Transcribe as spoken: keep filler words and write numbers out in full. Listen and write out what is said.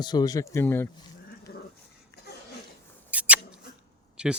Nasıl olacak bilmiyorum.